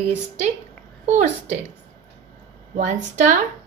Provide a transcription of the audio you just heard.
3 stick, 4 sticks. 1 star,